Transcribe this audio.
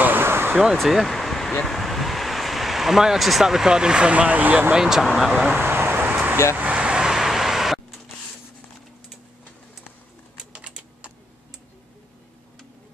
If you wanted to, yeah. Yeah. I might actually start recording from my main channel now, though. Yeah.